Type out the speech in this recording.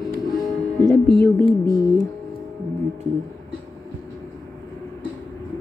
Love you, baby. Beauty.